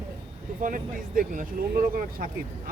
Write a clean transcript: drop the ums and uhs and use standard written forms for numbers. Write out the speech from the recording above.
তুফানের টিজ দেখলেন, আসলে অন্যরকম এক সাকিব।